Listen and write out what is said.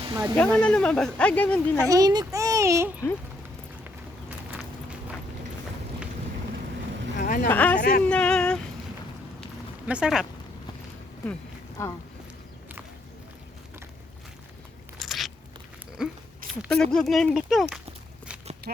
Diyan ka na lumabas. Ay, ganun din naman. Mainit eh. Hmm? Ah, ano, Maasim na. Masarap. Oh. Talaglag na yung buto.